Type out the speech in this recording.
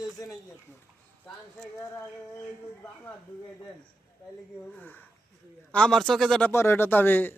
আমার চোখে যেটা পড়ে ওটা তো আমি।